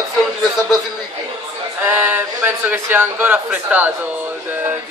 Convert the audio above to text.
Di questa Brazil League? Penso che sia ancora affrettato.